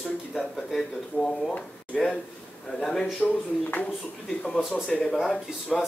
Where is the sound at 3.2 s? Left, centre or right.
Left.